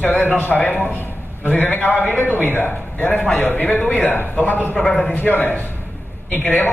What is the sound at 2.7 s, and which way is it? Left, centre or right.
A man's voice, left.